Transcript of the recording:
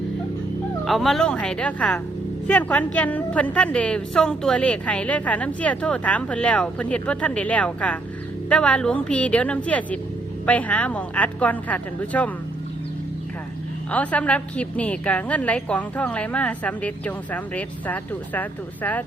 เอามาลงให้เด้อค่ะ เซียนขอนแก่นเพิ่นทันได้ส่งตัวเลขให้เลยค่ะ น้ำเชียโทรถามเพิ่นแล้ว เพิ่นเฮ็ดบ่ทันได้แล้วค่ะ แต่ว่าหลวงพี่เดี๋ยวน้ำเชียสิไปหาหม่องอัดก่อนค่ะท่านผู้ชม ค่ะ เอาสำหรับคลิปนี้ก็เงินไหลกองทองไหลมา สำเร็จจงสำเร็จ สาธุ สาธุ สา